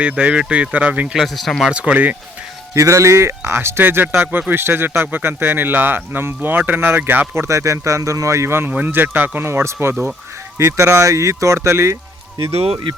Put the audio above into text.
ದಯವಿಟ್ಟು ಈ ಥರ ವಿಂಕ್ಲರ್ ಸಿಸ್ಟಮ್ ಮಾಡಿಸ್ಕೊಳ್ಳಿ. ಇದರಲ್ಲಿ ಅಷ್ಟೇ ಜೆಟ್ ಹಾಕಬೇಕು, ಇಷ್ಟೇ ಜೆಟ್ ಹಾಕ್ಬೇಕಂತ ಏನಿಲ್ಲ. ನಮ್ಮ ಮೋಟ್ರ್ ಏನಾರು ಗ್ಯಾಪ್ ಕೊಡ್ತೈತೆ ಅಂತ ಅಂದ್ರೂ ಇವನ್ ಒಂದು ಜೆಟ್ ಹಾಕೊಂಡು ಓಡಿಸ್ಬೋದು. ಈ ಥರ ಈ ತೋಟದಲ್ಲಿ ಇದು.